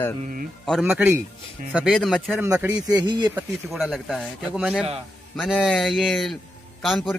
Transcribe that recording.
और मकड़ी, सफेद मच्छर मकड़ी से ही ये पत्ती सिकोड़ा लगता है। क्योंकि मैंने ये कानपुर।